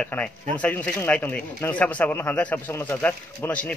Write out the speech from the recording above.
Khanai. Nwng saichung saichung nai tongdi. Nwng sabo sabo no hamjak, sabo sabo no chajak, bono sini.